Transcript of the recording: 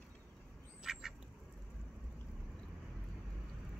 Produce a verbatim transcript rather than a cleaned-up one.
(no speech)